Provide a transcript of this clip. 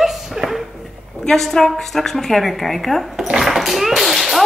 Ja, straks. Straks mag jij weer kijken. Nee.